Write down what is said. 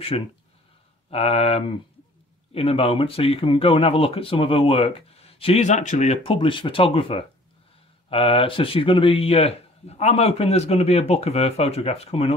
In a moment, so you can go and have a look at some of her work. She is actually a published photographer, so she's going to be, I'm hoping there's going to be a book of her photographs coming up.